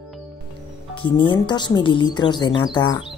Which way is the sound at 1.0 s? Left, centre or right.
Centre.